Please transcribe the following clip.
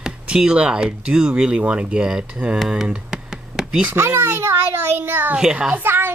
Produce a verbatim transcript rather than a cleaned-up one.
Teela, I do really want to get, and Beastman. I know, I know, I know, I know. Yeah. It's